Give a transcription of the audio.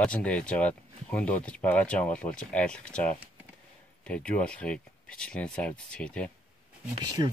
Багажиндаа хийж байгаад хүн дуудаж багажаа онгойлгуулж айлгах гэж байгаа. Тэгээд юу болохыг бичлэгийн сайн үзэцгээе те. Бичлэгийг.